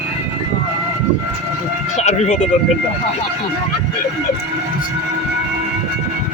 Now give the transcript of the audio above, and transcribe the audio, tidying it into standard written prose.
আর বিপদ দরকার না।